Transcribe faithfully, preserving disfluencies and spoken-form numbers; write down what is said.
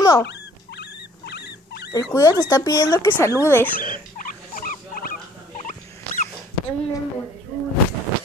El cuido te está pidiendo que saludes.